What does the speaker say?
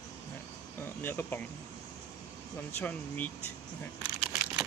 นะเนื้อกระป๋อง Luncheon meat นะฮะ